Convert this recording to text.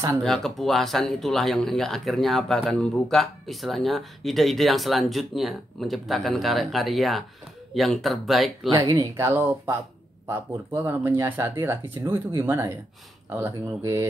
Ya, kepuasan itulah yang ya, akhirnya apa akan membuka istilahnya ide-ide yang selanjutnya, menciptakan karya-karya yang terbaik lah. Ya gini, kalau Pak Purbo kalau menyiasati lagi jenuh itu gimana ya? Kalau lagi ngelukis.